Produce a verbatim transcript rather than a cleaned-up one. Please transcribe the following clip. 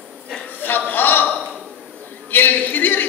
ಸಭಾ ಎಲ್ಲಿ ಹಿರಿಯರು.